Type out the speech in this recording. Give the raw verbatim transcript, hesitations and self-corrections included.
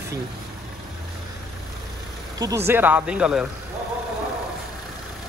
Enfim. Tudo zerado, hein, galera?